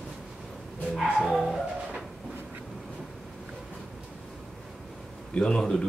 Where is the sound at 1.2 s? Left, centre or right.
Centre.